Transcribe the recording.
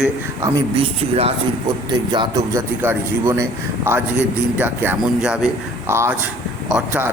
আমি বৃশ্চিক রাশির প্রত্যেক জাতক জাতিকার জীবনে আজকের দিনটা কেমন যাবে, আজ অর্থাৎ।